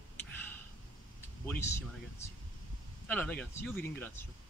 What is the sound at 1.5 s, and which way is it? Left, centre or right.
Speech, centre.